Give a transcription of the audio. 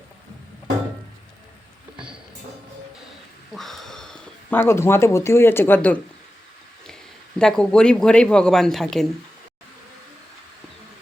মা গো, ধোঁয়াতে ভর্তি হয়ে যাচ্ছে গদ্দর। দেখো, গরিব ঘরেই ভগবান থাকেন।